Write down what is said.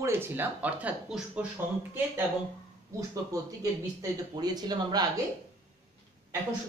পড়েছিলাম, অর্থাৎ পুষ্প সংকেত এবং পুষ্প প্রতীকের বিস্তারিত পড়িয়েছিলাম আমরা আগে। এখন।